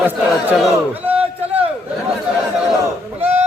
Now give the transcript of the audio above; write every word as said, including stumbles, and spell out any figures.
ಚಲೋ. ಚಲೋ ಚಲೋ.